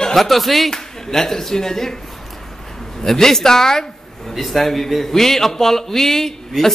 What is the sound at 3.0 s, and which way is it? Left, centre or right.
A man's voice, centre.